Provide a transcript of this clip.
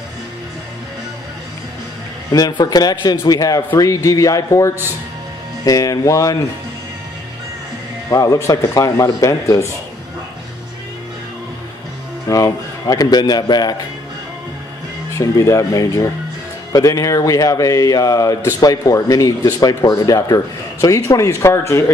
And then for connections, we have 3 DVI ports and one. Wow, it looks like the client might have bent this. Well, I can bend that back. Shouldn't be that major. But then here we have a DisplayPort, mini DisplayPort adapter. So each one of these cards